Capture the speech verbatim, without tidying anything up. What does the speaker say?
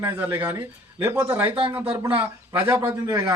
ఆర్గనైజర్లే కానీ, లేకపోతే రైతాంగం తరపున ప్రజాప్రతినిధులే కానీ.